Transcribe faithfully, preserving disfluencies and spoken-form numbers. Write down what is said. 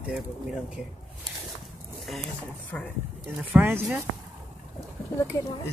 There, but we don't care. And in the front, in the front is good. Look at that.